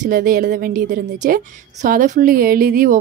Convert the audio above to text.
சிலது எழுத வேண்டியது இருந்துச்சு. ஸோ அதை ஃபுல்லு எழுதி.